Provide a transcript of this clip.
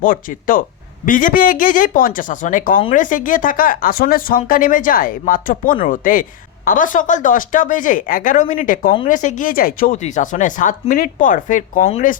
ভোটচিত্র। BJP এগিয়ে যায় 50 আসনে, কংগ্রেস এগিয়ে থাকার আসনের সংখ্যা নেমে যায় মাত্র 15-তে। আবার সকাল 10টা বেজে 11 মিনিটে কংগ্রেস এগিয়ে যায় 34 আসনে। 7 মিনিট পর ফের কংগ্রেস।